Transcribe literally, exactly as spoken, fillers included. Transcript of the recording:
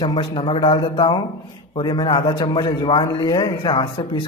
चम्मच नमक डाल देता हूँ और ये मैंने आधा चम्मच अजवाइन ली है, इसे हाथ से पीस।